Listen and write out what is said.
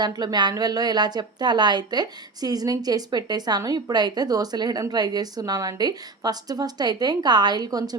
దాంట్లో మాన్యువల్లో ఎలా చెప్తే అలా అయితే సీజనింగ్ చేసి పెట్టేశాను. ఇప్పుడైతే దోశలు వేయడం ట్రై చేస్తున్నానండి. ఫస్ట్ ఫస్ట్ అయితే ఇంకా ఆయిల్ కొంచెం.